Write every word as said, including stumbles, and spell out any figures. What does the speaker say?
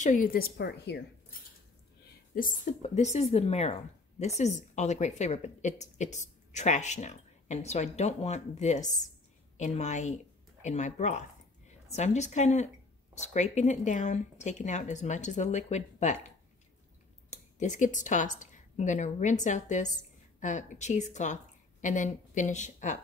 Show you this part here. This is the, this is the marrow. This is all the great flavor, but it's, it's trash now. And so I don't want this in my, in my broth. So I'm just kinda scraping it down, taking out as much of the liquid, but this gets tossed. I'm gonna rinse out this, uh, cheesecloth and then finish up.